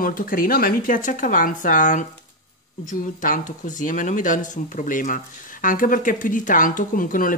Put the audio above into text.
Molto carino, a me mi piace a cavanza giù tanto così, a me non mi dà nessun problema, anche perché più di tanto comunque non le